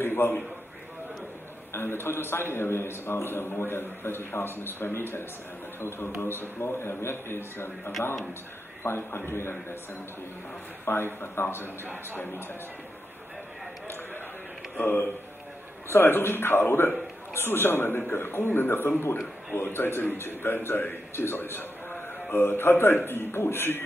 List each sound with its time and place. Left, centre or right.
0.0 s a sound: left
1.7 s a man's voice: left
11.1 s a man's voice: left
14.8 s a man's voice: left